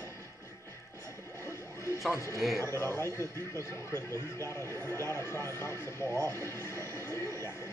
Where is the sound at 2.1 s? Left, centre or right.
Left.